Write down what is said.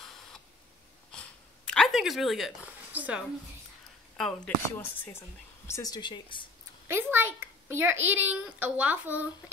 I think it's really good. So, oh, she wants to say something. Sister Shakes. It's like you're eating a waffle.